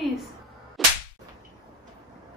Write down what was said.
Nice.